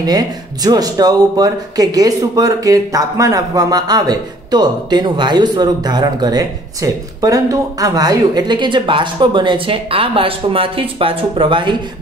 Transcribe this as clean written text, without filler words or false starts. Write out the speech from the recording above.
જો સ્ટવ ઉપર કે ગેસ ઉપર કે તાપમાન આપવામાં આવે તો તેનું વાયુ સ્વરૂપ ધારણ કરે છે. પરંતુ આ વાયુ એટલે કે જે બાષ્પ બને છે, આ બાષ્પમાંથી જ પાછું પ્રવાહી.